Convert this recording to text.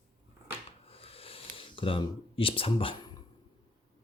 그 다음 23번.